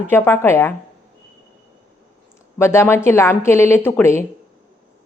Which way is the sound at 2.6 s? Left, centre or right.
Centre.